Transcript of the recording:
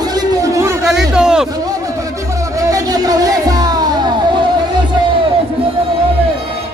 ¡Puro Calitos! Saludos para ti, para la pequeña traviesa.